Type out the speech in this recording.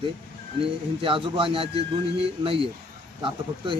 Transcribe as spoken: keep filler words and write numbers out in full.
आणि ह्यांचे आजोबा आणि आजी दोन्हीही नाही आहेत. तर आता फक्त.